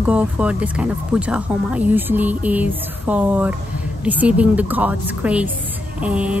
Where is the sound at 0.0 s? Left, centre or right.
Centre.